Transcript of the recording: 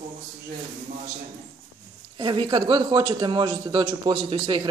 Koliko su željni maženja. Vi kad god hoćete možete doći u posjetu i sve ih.